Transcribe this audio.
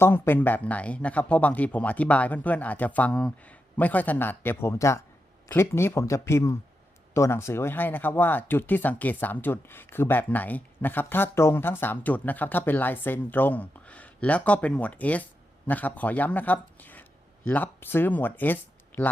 ต้องเป็นแบบไหนนะครับ เพราะบางทีผมอธิบายเพื่อนๆอาจจะฟังไม่ค่อยถนัด เดี๋ยวผมจะคลิปนี้ผมจะพิมพ์ตัวหนังสือไว้ให้นะครับ ว่าจุดที่สังเกต 3 จุดคือแบบไหนนะครับ ถ้าตรงทั้ง 3 จุดนะครับ ถ้าเป็นลายเซ็นตรง แล้วก็เป็นหมวด S นะครับ ขอย้ำนะครับ รับซื้อหมวด S